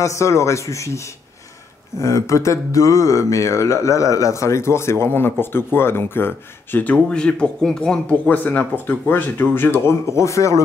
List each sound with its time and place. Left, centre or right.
0.0 s speech: left
7.1 s a man's voice: centre
8.3 s speech: left